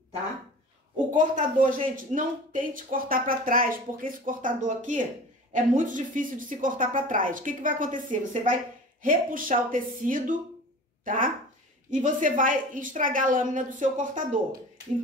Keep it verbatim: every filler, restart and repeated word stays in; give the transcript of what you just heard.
Tá? O cortador, gente, não tente cortar pra trás, porque esse cortador aqui é muito difícil de se cortar pra trás. O que que vai acontecer? Você vai repuxar o tecido, tá? E você vai estragar a lâmina do seu cortador.